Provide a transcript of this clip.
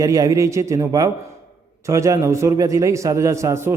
આવી રહી છે. તેનો ભાવ 6900 રૂપિયાથી લઈ 7700.